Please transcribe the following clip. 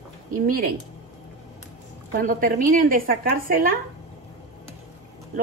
Y miren, cuando terminen de sacársela, lo